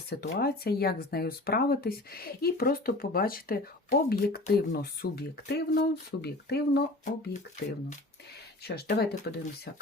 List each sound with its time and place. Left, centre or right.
0.1 s speech: left
8.6 s speech: left